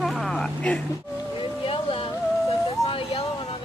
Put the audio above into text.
There's yellow, but there's not a yellow one on.